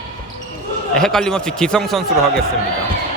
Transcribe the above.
헷갈림 없이 기성 선수로 하겠습니다.